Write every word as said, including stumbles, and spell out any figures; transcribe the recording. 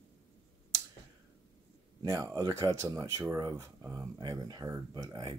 Now, other cuts I'm not sure of. Um, I haven't heard, but I